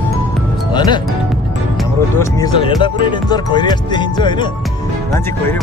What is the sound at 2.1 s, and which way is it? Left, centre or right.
Speech, centre.